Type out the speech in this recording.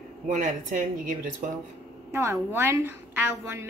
1 out of 10, you give it a 12? No, 1 out of 1.